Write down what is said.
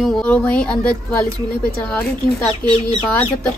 और वहीं अंदर वाले चूल्हे पे चढ़ा देती हूँ ताकि ये बाहर जब तक।